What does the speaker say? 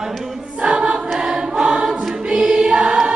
Some of them want to be.